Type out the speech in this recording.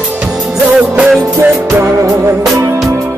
Don't make it dark.